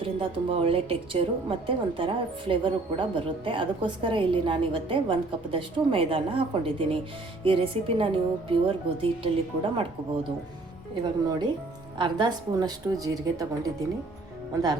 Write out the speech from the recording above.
ಇದರಿಂದ ತುಂಬ ಒಳ್ಳೆ ಟೆಕ್ಚರು ಮತ್ತು ಒಂಥರ ಫ್ಲೇವರು ಕೂಡ ಬರುತ್ತೆ. ಅದಕ್ಕೋಸ್ಕರ ಇಲ್ಲಿ ನಾನು ಇವತ್ತೇ 1 ಕಪ್ದಷ್ಟು ಮೈದಾನ ಹಾಕ್ಕೊಂಡಿದ್ದೀನಿ. ಈ ರೆಸಿಪಿನ ನೀವು ಪ್ಯೂರ್ ಗೋಧಿ ಹಿಟ್ಟಲ್ಲಿ ಕೂಡ ಮಾಡ್ಕೋಬೋದು. ಇವಾಗ ನೋಡಿ, ಅರ್ಧ ಸ್ಪೂನಷ್ಟು ಜೀರಿಗೆ ತೊಗೊಂಡಿದ್ದೀನಿ. ಒಂದು ಅರ್ಧ.